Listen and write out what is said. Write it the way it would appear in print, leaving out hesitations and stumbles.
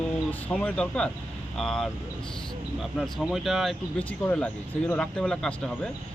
সময়ের দরকার, আর আপনার সময়টা একটু বেশি করে লাগে, সেই জন্য রাত্রেবেলা কাজটা হবে।